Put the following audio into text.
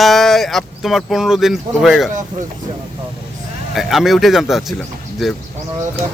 তোমার 15 দিন হয়ে গেল। আমি ওইটাই জানতে চাচ্ছিলাম যে 15,000 টাকা।